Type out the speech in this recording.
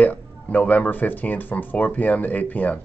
November 15th from 4 p.m. to 8 p.m.